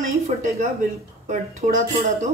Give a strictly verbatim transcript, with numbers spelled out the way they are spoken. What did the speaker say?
नहीं फटेगा बिल, पर थोड़ा थोड़ा तो।